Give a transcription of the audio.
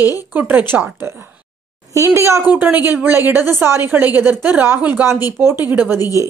குற்றச்சாட்டு. இந்தியா கூட்டணியில் உள்ள இடதுசாரிகளை எதிர்த்து ராகுல் காந்தி போட்டியிடுவது.